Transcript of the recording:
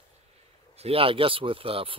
So yeah, I guess with